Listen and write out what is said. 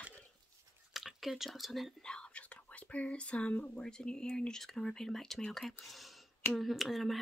Good job. So then now I'm just gonna whisper some words in your ear and you're just gonna repeat them back to me, okay? Mm-hmm. And then I'm gonna